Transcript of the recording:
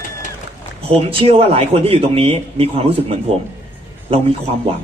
ผมเชื่อว่าหลายคนที่อยู่ตรงนี้มีความรู้สึกเหมือนผม เรามีความหวัง